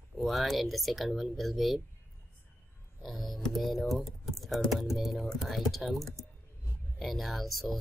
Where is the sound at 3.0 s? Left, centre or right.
Centre.